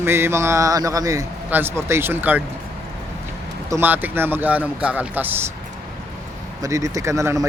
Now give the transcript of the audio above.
May mga ano kami, transportation card. Automatic na magkakaltas. Madidetect ka na lang na may